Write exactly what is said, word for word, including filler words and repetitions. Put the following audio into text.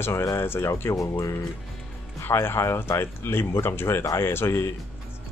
上去咧，就有機會會 high 一 high 咯。但係你唔會撳住佢嚟打嘅，所以。